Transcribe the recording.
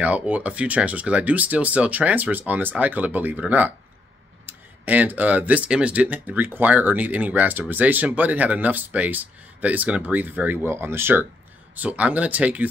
Out, or a few transfers, because I do still sell transfers on this iColor, believe it or not. And this image didn't require or need any rasterization, but it had enough space that it's going to breathe very well on the shirt. So I'm going to take you